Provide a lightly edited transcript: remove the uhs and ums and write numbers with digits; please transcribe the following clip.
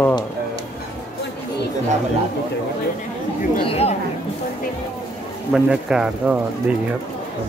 บรรยากาศก็ดีครับ